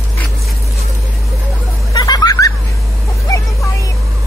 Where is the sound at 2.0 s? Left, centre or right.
Left.